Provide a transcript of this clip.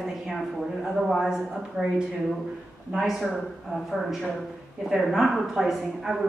They can't afford it. Otherwise, upgrade to nicer furniture. If they're not replacing, I would